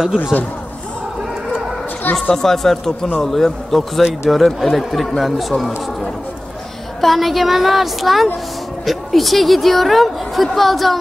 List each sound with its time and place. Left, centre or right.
0.2 s a man's voice: left
2.3 s a woman's voice: centre
7.0 s a woman's voice: centre